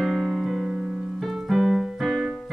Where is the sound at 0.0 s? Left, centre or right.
Centre.